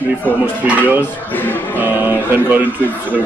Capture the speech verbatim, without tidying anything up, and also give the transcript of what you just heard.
For almost three years, uh, then got into sort of.